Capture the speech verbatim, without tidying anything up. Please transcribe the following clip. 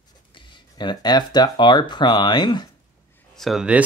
And F dot R prime. So this